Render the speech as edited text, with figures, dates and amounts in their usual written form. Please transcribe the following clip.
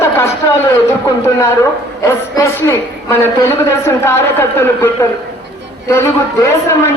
కష్టాలు ఎదుర్కొంటున్నారు. ఎస్పెషలీ మన తెలుగుదేశం కార్యకర్తలు, బిడ్డలు. తెలుగుదేశం.